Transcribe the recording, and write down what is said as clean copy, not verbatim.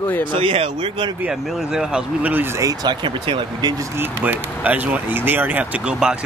Go ahead, man. So yeah, we're going to be at Miller's Ale House. We literally just ate, so I can't pretend like we didn't just eat, but I just want, they already have to go boxes.